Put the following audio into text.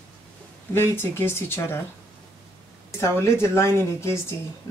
Lay it against each other. I will lay the lining against the